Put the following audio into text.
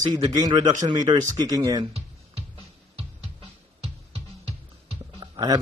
See, the gain reduction meter is kicking in. I have